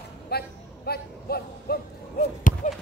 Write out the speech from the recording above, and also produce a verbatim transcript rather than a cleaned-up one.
Vai, vai, bora, vamos, vamos, vamos.